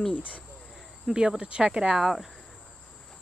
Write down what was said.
Meet and be able to check it out.